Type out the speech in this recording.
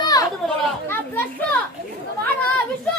நான் +2. இங்க வாடா விஷ்ணு.